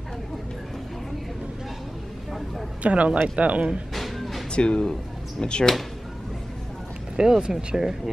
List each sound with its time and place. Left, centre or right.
2.8 s speech: right
3.9 s music: centre
4.5 s speech: left
7.2 s speech: right